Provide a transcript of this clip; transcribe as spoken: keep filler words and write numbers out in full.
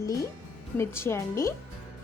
మిర్చి అండి.